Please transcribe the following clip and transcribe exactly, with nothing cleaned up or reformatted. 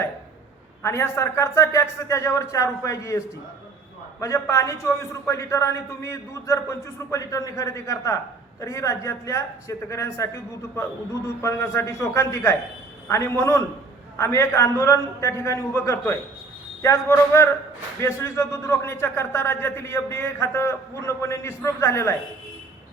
आहे आणि ह्या सरकारचा टॅक्स त्याच्यावर चार रुपये G S T, म्हणजे पाणी चोवीस रुपये लिटर आणि तुम्ही दूध जर पंचवीस रुपये लिटरने खरेदी करता तर ही राज्यातल्या शेतकऱ्यांसाठी, दूध उप- दूध उत्पादकांसाठी शोकांतिका आहे. आणि म्हणून आम्ही एक आंदोलन त्या ठिकाणी उभं करतोय. त्याचबरोबर भेसळीचं दूध रोखण्याच्या करता राज्यातील F D A खातं पूर्णपणे निष्प्रभ झालेलं आहे.